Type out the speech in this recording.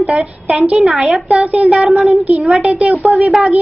त्यांची नायब तहसीलदार म्हणून किनवट येथे उपविभागीय.